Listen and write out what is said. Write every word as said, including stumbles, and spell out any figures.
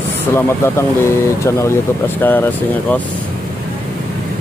Selamat datang di channel YouTube S K R Racing Ecos.